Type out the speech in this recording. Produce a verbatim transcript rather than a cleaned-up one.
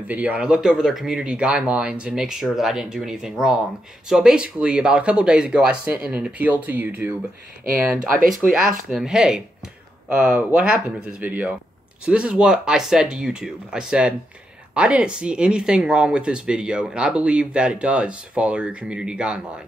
Video, and I looked over their community guidelines and make sure that I didn't do anything wrong. So basically, about a couple days ago, I sent in an appeal to YouTube, and I basically asked them, hey, uh, what happened with this video? So this is what I said to YouTube. I said, I didn't see anything wrong with this video, and I believe that it does follow your community guidelines.